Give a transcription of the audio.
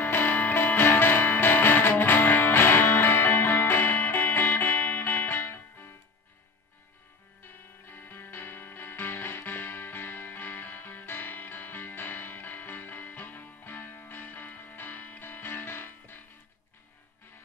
(no speech)